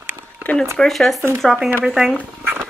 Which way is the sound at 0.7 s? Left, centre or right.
Centre.